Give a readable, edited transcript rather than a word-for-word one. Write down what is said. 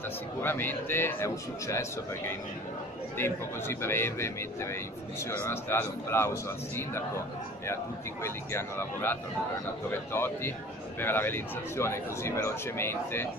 Sicuramente è un successo perché in un tempo così breve mettere in funzione una strada, un plauso al sindaco e a tutti quelli che hanno lavorato, al governatore Toti, per la realizzazione così velocemente.